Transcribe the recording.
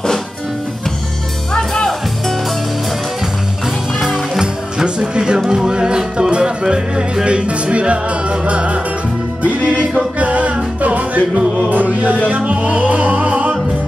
Yo sé que ya ha muerto la fe que inspiraba mi lírico canto de gloria y amor.